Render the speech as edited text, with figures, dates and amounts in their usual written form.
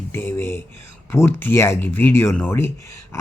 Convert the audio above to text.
ಇದ್ದೇವೆ. ಪೂರ್ತಿಯಾಗಿ ವಿಡಿಯೋ ನೋಡಿ.